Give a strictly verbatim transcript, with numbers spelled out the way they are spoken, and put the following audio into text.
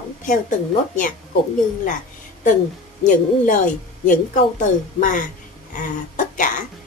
theo từng nốt nhạc cũng như là từng những lời, những câu từ mà à, tất cả.